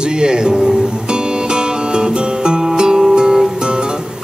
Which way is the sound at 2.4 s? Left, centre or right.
Right.